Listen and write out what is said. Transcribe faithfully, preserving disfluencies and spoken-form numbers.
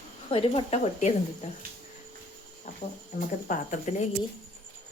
ഒരു മുട്ട പൊട്ടിയതുണ്ട് കേട്ടോ. അപ്പോൾ നമുക്കത് പാത്രത്തിലേക്ക്.